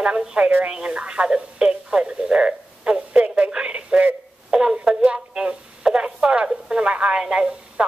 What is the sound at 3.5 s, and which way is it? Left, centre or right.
Radio, right.